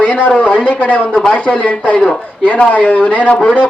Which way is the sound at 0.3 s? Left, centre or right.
Left.